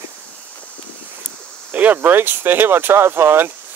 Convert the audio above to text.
They got brakes. They hit my tripod.